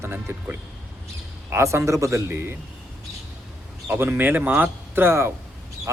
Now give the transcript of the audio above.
ಅಂತ ಇಟ್ಕೊಳ್ಳಿ. ಆ ಸಂದರ್ಭದಲ್ಲಿ ಅವನ ಮೇಲೆ ಮಾತ್ರ.